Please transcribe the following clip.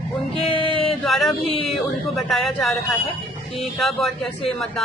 उनके द्वारा भी उनको बताया जा रहा है कि कब और कैसे मतदान।